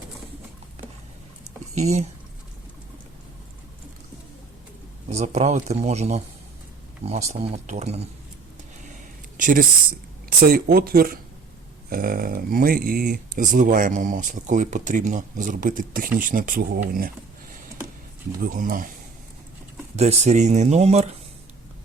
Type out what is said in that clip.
І заправити можна маслом моторним. Через цей отвір ми і зливаємо масло, коли потрібно зробити технічне обслуговування двигуна. Де серійний номер.